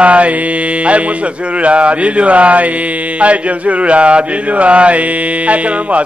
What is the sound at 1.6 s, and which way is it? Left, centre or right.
Mantra, right.